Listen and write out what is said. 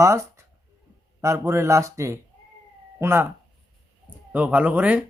First, তারপরে লাস্টে কোনা। তো ভালো করে।